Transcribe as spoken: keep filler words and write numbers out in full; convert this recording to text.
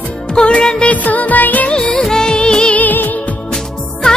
குழந்தை சுமையில்லை.